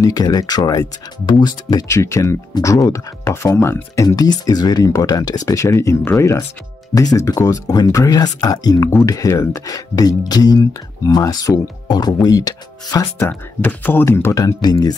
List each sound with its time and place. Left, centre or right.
0.0 s speech: left
1.9 s speech: left
6.9 s speech: left
13.3 s speech: left
14.3 s speech: left